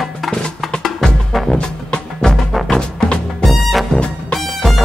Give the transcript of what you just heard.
(no speech)